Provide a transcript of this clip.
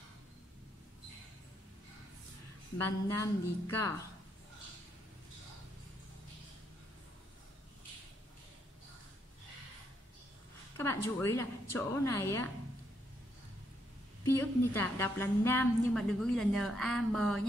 만납니까? Các bạn chú ý là chỗ này á, 비읍니다 đọc là nam nhưng mà đừng có ghi là N A M nha.